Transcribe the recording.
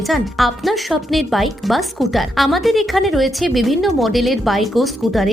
চান আপনার স্বপ্নের বাইক বা স্কুটার। আমাদের এখানে রয়েছে বিভিন্ন মডেলের বাইক ও স্কুটারের।